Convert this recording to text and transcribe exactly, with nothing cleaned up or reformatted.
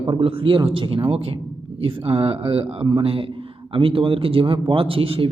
ব্যাপারগুলো ক্লিয়ার হচ্ছে কিনা। ওকে, ইফ মানে আমি তোমাদেরকে যেভাবে পড়াচ্ছি সেই।